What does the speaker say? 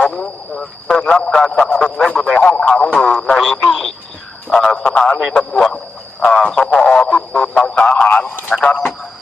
ผม ได้รับการจับกุมและอยู่ในห้องขังอยู่ในที่ สถานีตำรวจสพอพิบูลมังสาหารนะครับ